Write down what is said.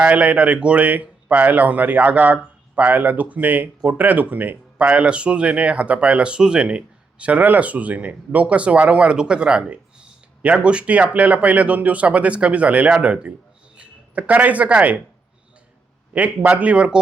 पायाला येणारे गोळे, पायाला होणारी आगाग, पायाला दुखणे, कोटऱ्या दुखणे, पायाला सूज येणे, हातापायाला सूज येणे, शरीराला सूज येणे, डोकंच वारंवार दुखत राहणे, या गोष्टी आपल्याला पहिल्या 2 दिवसामध्येच कमी झालेल्या आढळतील. तर करायचं काय? एक बादलीवर.